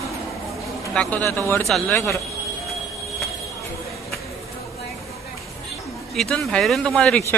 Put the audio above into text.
दाखवतो आता वर चाललोय खरं. इथून बाहेरून तुम्हाला रिक्षा.